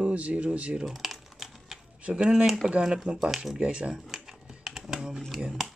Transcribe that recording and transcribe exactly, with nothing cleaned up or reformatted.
zero zero. So, ganun lang yung paghanap ng password, guys, ha. Um, yun.